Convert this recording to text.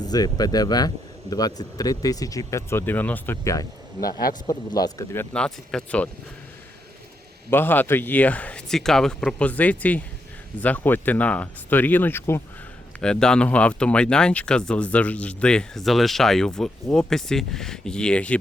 З ПДВ 23 595. На експорт, будь ласка, 19 500. Багато є цікавих пропозицій. Заходьте на сторіночку даного автомайданчика, завжди залишаю в описі. Є.